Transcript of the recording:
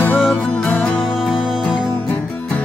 Nothing now.